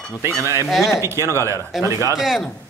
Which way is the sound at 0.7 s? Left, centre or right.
Centre.